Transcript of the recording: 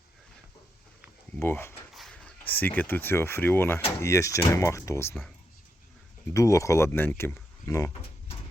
Бо скільки тут цього фріона є ще нема, хто зна. Дуло холодненьким, ну.